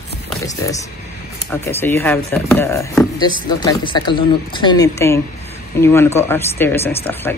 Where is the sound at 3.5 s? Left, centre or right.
Centre.